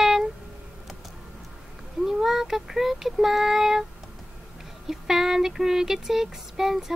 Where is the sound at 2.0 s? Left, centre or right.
Centre.